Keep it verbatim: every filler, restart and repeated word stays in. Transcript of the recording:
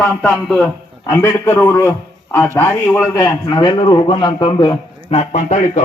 ಅಂತ ಅಂದು ಅಂಬೇಡ್ಕರ್ ಅವರು ಆ ದಾರಿ ಒಳಗೆ ನಾವೆಲ್ಲರೂ ಹೋಗೋಣ ಅಂತಂದು ನಾಲ್ಕು ಮಂತಾಳಿ.